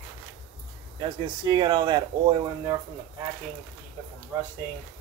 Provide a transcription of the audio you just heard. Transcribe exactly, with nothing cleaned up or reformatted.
You guys can see you got all that oil in there from the packing to keep it from rusting.